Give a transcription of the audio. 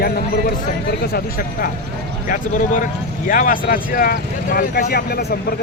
या नंबरवर संपर्क साधू शकता. त्याचबरोबर या वासराच्या मालकाशी आपल्याला संपर्क.